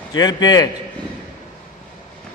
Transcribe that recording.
Терпеть.